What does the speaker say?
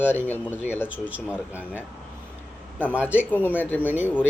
காரியங்கள் முடிஞ்சு எல்லாம் சுவிச்சமாக இருக்காங்க. நம்ம அஜய் கொங்கு மேட்ரிமோனி ஒரே.